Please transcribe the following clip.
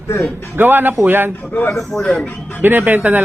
Gawa na po yan. Magawa na po yan. Binebenta na.